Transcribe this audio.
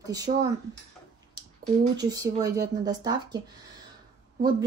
Еще кучу всего идет на доставке. Вот.